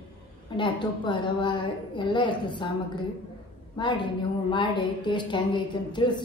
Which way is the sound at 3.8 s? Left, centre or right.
Centre.